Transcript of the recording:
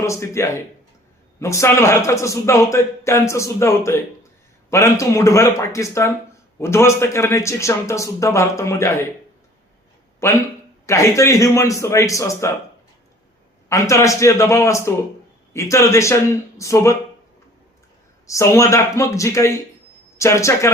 परिस्थिती आहे. नुकसान भारताचं सुद्धा होतंय, त्यांचं सुद्धा होतंय, परंतु मुठभर पाकिस्तान उद्ध्वस्त करण्याची क्षमता सुद्धा भारतामध्ये आहे. पण काहीतरी ह्युमन राईट्स असतात, आंतरराष्ट्रीय दबाव असतो, इतर देशांसोबत संवादात्मक जी काही चर्चा.